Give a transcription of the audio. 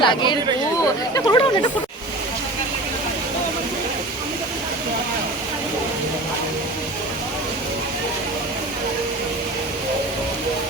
লাগে গো। এটা ফটো।